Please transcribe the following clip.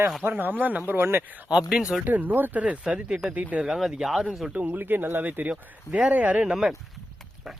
அப்புறம் நாம தான் நம்பர் 1 அப்படின்னு சொல்லிட்டு இன்னொருத்தர் சதி திட்டம் தீட்டு இருக்காங்க. அது யாருன்னு சொல்லிட்டு உங்களுக்கே நல்லாவே தெரியும். வேற யாரு, நம்ம